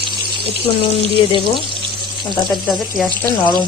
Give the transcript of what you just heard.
একটু নুন দিয়ে দেবো তাড়াতাড়ি যাতে পেঁয়াজটা নরম।